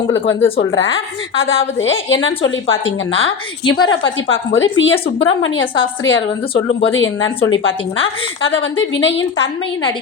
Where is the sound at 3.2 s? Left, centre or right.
Centre.